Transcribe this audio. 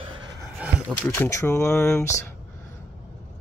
Upper control arms.